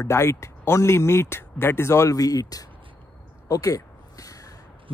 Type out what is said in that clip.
Diet, only meat, that is all we eat. Okay.